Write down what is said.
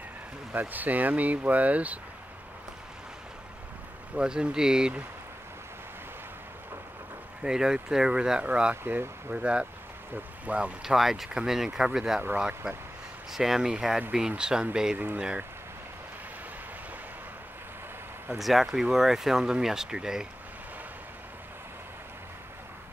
But Sammy was indeed right out there where that rock is, where that, well, the tides come in and cover that rock, but Sammy had been sunbathing there. Exactly where I filmed him yesterday.